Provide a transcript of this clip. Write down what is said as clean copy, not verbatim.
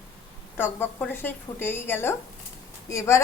টকবক করে সেই ফুটেই গেল। এবার।